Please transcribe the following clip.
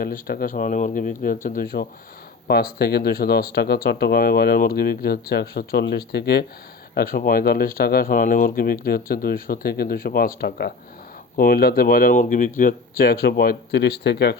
টাকা, সোনালী মুরগি বিক্রি হচ্ছে 205 থেকে 210 টাকা। চট্টগ্রামে ব্রয়লার মুরগি বিক্রি হচ্ছে 140 থেকে 145 টাকা, সোনালী মুরগি বিক্রি হচ্ছে 200 থেকে 205 টাকা। কুমিল্লাতে ব্রয়লার মুরগি বিক্রি হচ্ছে 135 থেকে।